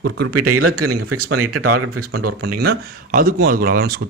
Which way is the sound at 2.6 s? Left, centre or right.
Right.